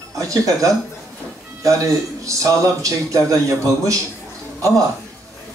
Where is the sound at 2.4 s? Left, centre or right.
Right.